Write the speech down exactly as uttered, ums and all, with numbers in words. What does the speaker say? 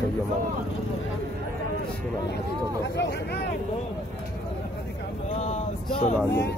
يا جماعة. الصلاة على النبي تبارك. الصلاة على النبي.